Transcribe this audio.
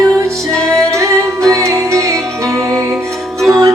Черевики.